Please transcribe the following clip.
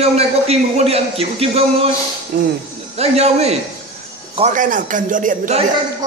Hôm nay có kim không có điện, chỉ có kim không thôi. Ừ. Đấy, anh nhớ không ấy? Có cái nào cần cho điện mới cho điện.